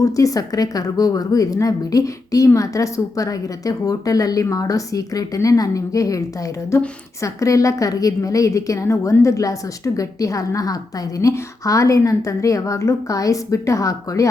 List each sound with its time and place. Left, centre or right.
0.0 s a woman's voice: left